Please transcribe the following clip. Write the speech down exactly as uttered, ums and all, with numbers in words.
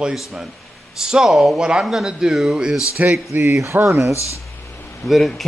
Replacement. So what I'm gonna do is take the harness that it